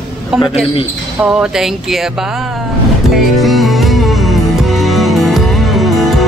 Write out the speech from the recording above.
Oh my God. Me. Oh, thank you. Bye.